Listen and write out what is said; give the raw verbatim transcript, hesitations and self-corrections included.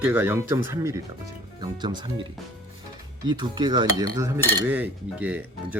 두께가 영 점 삼 밀리미터라고 지금 영 점 삼 밀리미터. 이 두께가 이제 영 점 삼 밀리미터가 왜 이게 문제가